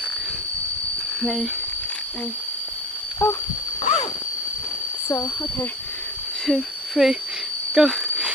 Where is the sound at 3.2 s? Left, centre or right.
Left.